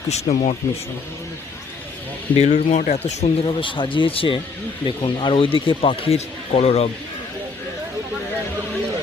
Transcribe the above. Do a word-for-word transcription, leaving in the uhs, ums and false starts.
কৃষ্ণ মঠ mission. Belur Math এত সুন্দরভাবে সাজিয়েছে দেখুন, আর ওইদিকে পাখির কলরব।